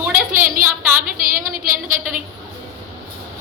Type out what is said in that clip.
2 days లేని ఆ tablet వేయంగానే ఇట్లా ఎందుకు అవుతుంది?